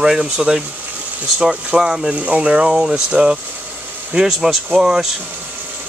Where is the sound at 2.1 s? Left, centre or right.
Right.